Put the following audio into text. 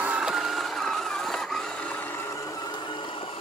(no speech)